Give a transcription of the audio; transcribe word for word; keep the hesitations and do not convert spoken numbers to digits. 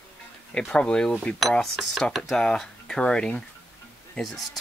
It probably will be brass to stop it uh, corroding. Here's its